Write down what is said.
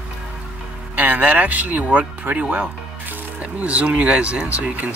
And that actually worked pretty well. Let me zoom you guys in so you can